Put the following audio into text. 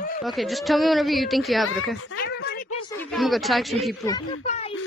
Okay, just tell me whenever you think you have it, okay? I'm gonna go tag some people.